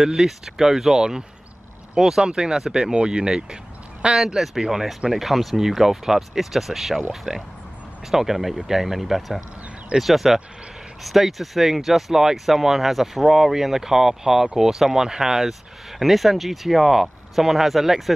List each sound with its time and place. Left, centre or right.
0.0 s speech: centre
16.0 s speech: centre